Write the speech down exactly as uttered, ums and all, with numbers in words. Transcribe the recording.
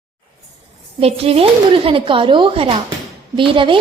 வெற்றிவேல் முருகனுக்கு அரோகரா, வீரவேல்.